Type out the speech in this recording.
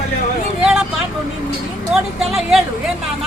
ನೀನು ಹೇಳಪ್ಪ, ನೀನು ನೋಡಿದ್ದೆಲ್ಲ ಹೇಳು. ಏನು?